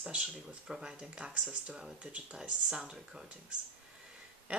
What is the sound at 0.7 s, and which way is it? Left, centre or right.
Speech, centre.